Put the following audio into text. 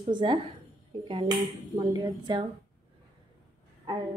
পূজা, সেইকাৰণে মন্দিৰত যাওঁ। আৰু।